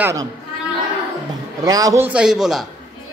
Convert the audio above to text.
नाम? राहुल सही बोला।